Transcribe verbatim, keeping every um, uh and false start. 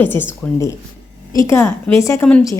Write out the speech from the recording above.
వేసేసుకోండి. ఇక వేశాక మనం.